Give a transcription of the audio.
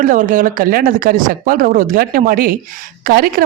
ವರ್ಗಗಳ ಕಲ್ಯಾಣಾಧಿಕಾರಿ ಸಕ್ಪಾಲ್ ರವರು ಉದ್ಘಾಟನೆ ಮಾಡಿ ಕಾರ್ಯಕ್ರಮ.